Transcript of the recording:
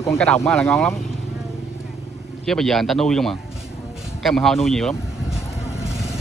Con cá đồng á là ngon lắm. Chứ bây giờ người ta nuôi không à. Cá mè hôi nuôi nhiều lắm.